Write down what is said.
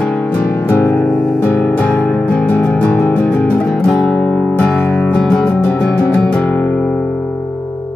(no speech)